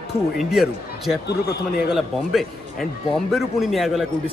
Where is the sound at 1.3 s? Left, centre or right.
Left.